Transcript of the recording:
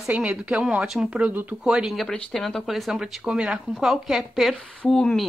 Sem medo, que é um ótimo produto coringa pra te ter na tua coleção, pra te combinar com qualquer perfume.